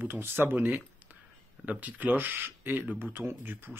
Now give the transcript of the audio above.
Bouton s'abonner, la petite cloche et le bouton du pouce.